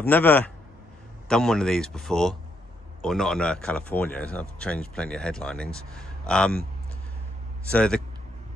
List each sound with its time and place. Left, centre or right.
0.0 s speech: centre
7.7 s speech: centre